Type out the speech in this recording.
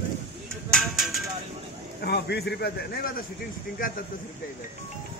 हाँ, 20 रुपया नहीं बात, सिटिंग सिटिंग का 10-10 रुपया इधर।